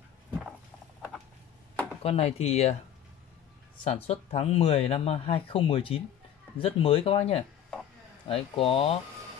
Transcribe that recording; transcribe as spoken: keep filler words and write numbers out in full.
Con này thì sản xuất tháng mười năm hai không một chín, rất mới các bác nhé. Đấy, có.